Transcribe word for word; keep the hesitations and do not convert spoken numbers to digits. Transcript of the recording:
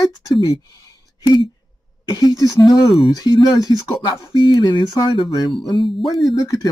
To me, he he just knows. He knows he's got that feeling inside of him. And when you look at him,